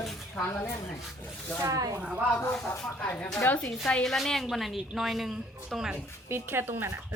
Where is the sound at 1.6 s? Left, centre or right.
Right.